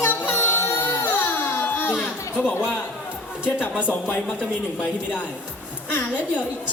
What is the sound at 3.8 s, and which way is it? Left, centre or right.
A woman's voice, left.